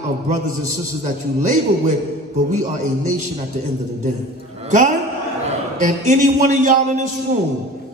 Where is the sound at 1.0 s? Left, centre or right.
Right.